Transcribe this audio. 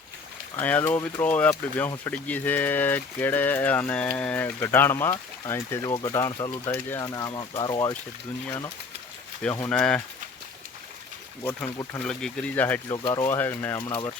અહીંયા જો મિત્રો, હવે આપણી ભેહું ચડી ગઈ છે કેળે અને ગઢાણમાં. અહીંથી જો ગઢાણ ચાલુ થાય છે અને આમાં ગારો આવશે દુનિયાનો. ભેહુંને ગોઠણ ગોઠણ લગી કરી જાય એટલો ગારો હે ને હમણાં વરસાદ.